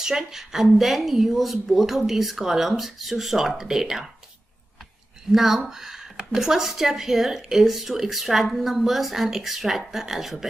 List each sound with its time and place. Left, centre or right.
0.0 s speech: centre
5.3 s speech: centre